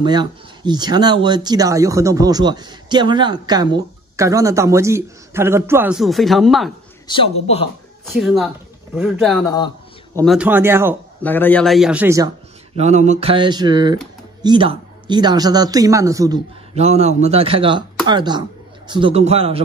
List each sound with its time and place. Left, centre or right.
0.0 s speech: centre
7.1 s speech: left
8.0 s a man's voice: centre
11.2 s a man's voice: centre
12.7 s speech: right
16.7 s speech: right